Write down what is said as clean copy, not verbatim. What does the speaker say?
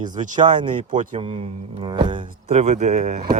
Звичайний, потім три види.